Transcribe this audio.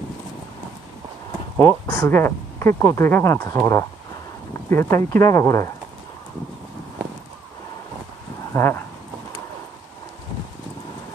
お、すげえ。結構でかくなったぞ、これ。絶対木だか、これ。ね。